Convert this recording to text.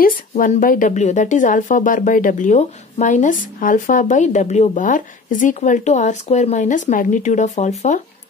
Is 1 by W, that is alpha bar by W minus alpha by W bar is equal to R square minus magnitude of alpha.